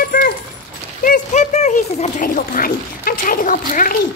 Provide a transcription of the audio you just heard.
Pepper! There's Pepper! He says, I'm trying to go potty. I'm trying to go potty.